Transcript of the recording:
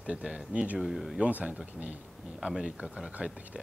てて、24歳の時にアメリカから帰ってきて。